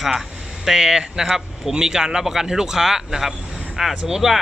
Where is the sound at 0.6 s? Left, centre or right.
Centre.